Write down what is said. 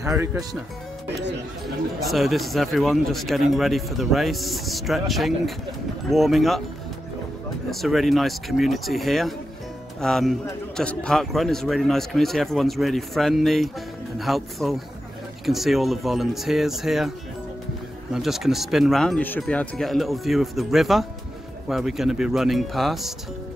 Hare Krishna. So this is everyone just getting ready for the race, stretching, warming up. It's a really nice community here. Just parkrun is a really nice community. Everyone's really friendly and helpful. You can see all the volunteers here. And I'm just going to spin round. You should be able to get a little view of the river where we're going to be running past.